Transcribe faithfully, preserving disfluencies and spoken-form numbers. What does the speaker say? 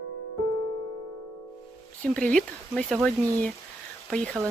Всім привіт! Ми сьогодні поїхали.